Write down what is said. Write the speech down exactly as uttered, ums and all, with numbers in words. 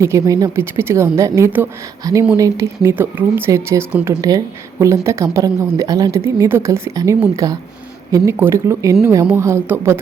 నీకేమైనా పిచ్చి పిచ్చిగా ఉందా? నీతో హనీమూన్ ఏంటి? నీతో రూమ్ షేర్ చేసుకుంటుంటే ఒళ్ళంతా కంపరంగా ఉంది. అలాంటిది నీతో కలిసి హనీమూన్కా? ఎన్ని కోరికలు, ఎన్ని వ్యామోహాలతో బతు.